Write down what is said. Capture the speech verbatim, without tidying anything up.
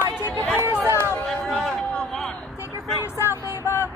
Take it for yourself. Take it for yourself, Ava.